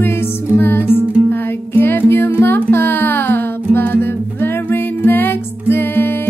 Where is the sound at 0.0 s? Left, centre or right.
Left.